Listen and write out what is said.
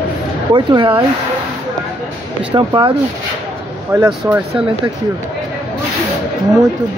R$ 8. Estampado. Olha só, excelente aqui, ó. Muito bom.